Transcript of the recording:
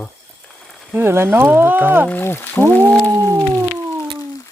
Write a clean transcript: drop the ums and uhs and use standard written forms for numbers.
คือแล้วเนาะ เก่า โอ้